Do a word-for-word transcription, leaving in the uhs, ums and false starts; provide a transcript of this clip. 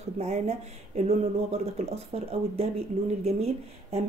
معانا اللون اللي هو بردك الأصفر أو الذهبي، اللون الجميل. اهم.